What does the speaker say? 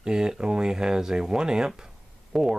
It only has a 1 amp or